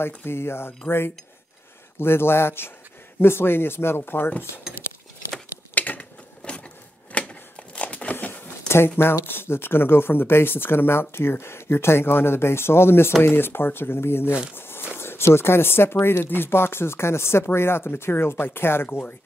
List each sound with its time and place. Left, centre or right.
0.0 s speech: left
5.8 s a sound: left
8.6 s speech: left
14.5 s walk: left
15.0 s speech: left